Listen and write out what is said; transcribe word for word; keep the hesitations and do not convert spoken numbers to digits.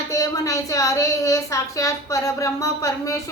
ते म्हणायचे, अरे, हे साक्षात परब्रह्म परमेश्वर.